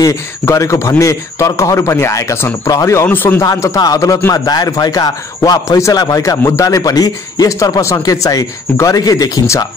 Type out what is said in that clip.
गरेको भन्ने तर्कहरू पनि आएका छन्। प्रहरी अनुसन्धान तथा अदालतमा दायर भएका वा फैसला भएका मुद्दाले पनि यसतर्फ संकेत चाहिँ गरेकै देखिन्छ।